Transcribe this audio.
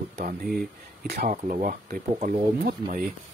Dan hi i thlak lo a, keipawh ka lawm ngawt mai.